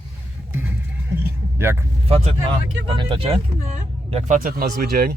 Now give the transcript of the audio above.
Jak facet ma, pamiętacie? Jak facet ma zły dzień,